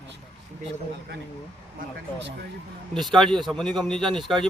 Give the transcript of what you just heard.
निष्काळजी, संबंधित कंपनीच्या निष्काळजी.